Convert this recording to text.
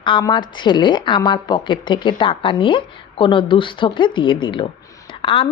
আমার ছেলে আমার পকেট থেকে টাকা নিয়ে কোনো দুস্থকে দিয়ে দিল। আমি।